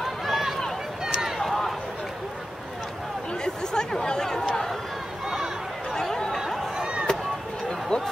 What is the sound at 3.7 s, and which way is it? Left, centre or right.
Chatter, centre.